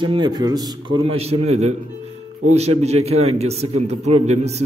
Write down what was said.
İşlemini yapıyoruz. Koruma işlemi nedir? Oluşabilecek herhangi sıkıntı, problemi siz